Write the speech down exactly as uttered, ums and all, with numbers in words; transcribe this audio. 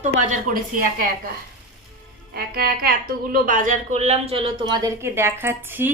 তো বাজার করেছি একা একা একা একা এতগুলো বাজার করলাম, চলো তোমাদেরকে দেখাচ্ছি।